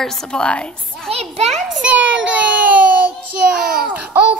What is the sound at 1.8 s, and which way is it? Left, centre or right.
Child singing, right.